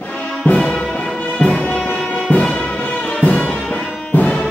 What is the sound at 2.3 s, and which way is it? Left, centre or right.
Music, left.